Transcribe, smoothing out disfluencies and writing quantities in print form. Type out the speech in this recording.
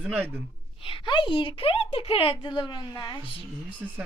Gözün aydın. Hayır, karate karateler onlar. Kızım iyi misin sen?